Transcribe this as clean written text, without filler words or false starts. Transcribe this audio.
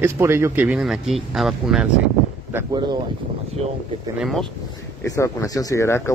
Es por ello que vienen aquí a vacunarse. De acuerdo a información que tenemos, esta vacunación se llevará a cabo.